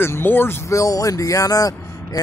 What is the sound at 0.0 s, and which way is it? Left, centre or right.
Speech, left.